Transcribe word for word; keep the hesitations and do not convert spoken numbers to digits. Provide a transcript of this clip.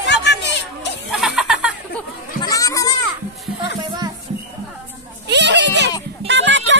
Kaki. Menangan heula. Bebas. Ih, hiji. Tamatkeun.